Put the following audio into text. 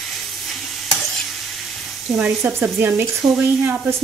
हमारी सब सब्जियां मिक्स हो गई हैं आपस।